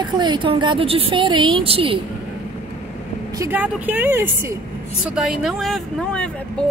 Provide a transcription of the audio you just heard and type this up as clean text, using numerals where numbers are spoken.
Cleiton, é um gado diferente. Que gado que é esse? Isso daí não é.